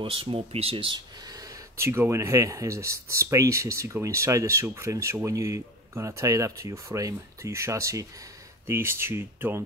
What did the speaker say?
Small pieces to go in here. There's a spaces to go inside the subframe, so when you're gonna tie it up to your frame, to your chassis, these two don't